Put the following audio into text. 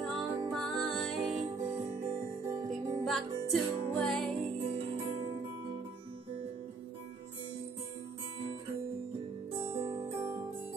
On my Timbuktu way.